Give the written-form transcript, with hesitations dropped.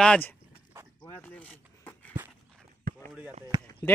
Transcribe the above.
राज।